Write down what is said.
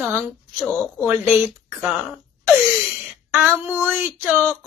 Ang chocolate ka. Amoy chocolate.